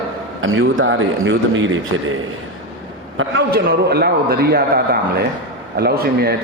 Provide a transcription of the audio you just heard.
အမျိုးသားတွေအမျိုးသမီးတွေဖြစ်တယ်။ဘယ်တော့ကျွန်တော်တို့အလ္လာဟ်ကိုသတိရတတမလဲ။အလ္လာဟ်ရှင်မြတ်။